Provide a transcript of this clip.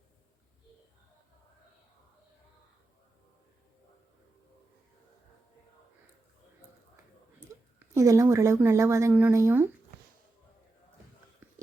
இதெல்லாம் ஓரளவுக்கு நல்லா வதங்கினோனையும்.